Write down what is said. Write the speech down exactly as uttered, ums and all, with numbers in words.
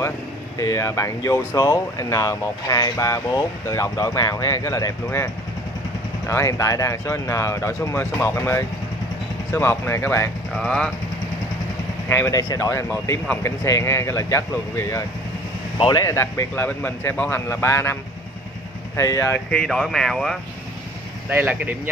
Thì bạn vô số N một hai ba bốn tự động đổi màu ha, rất là đẹp luôn ha. Đó, hiện tại đang là số N, đổi số số một em ơi. Số một này các bạn. Đó. Hai bên đây sẽ đổi thành màu tím hồng cánh sen ha, rất là chất luôn quý vị ơi. Bộ led là đặc biệt là bên mình sẽ bảo hành là ba năm. Thì khi đổi màu á, đây là cái điểm nhấn.